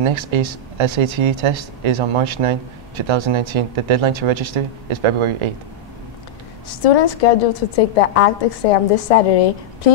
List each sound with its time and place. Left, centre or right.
0.0 s speech: right
6.8 s a woman's voice: left